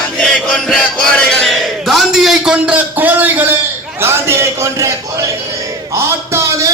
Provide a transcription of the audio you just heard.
காந்தியை கொன்ற கோழைகளே, காந்தியை கொன்ற கோழைகளே, காந்தியை கொன்ற கோழைகளே, ஆட்டாதே.